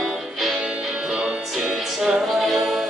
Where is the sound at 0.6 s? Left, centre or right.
Centre.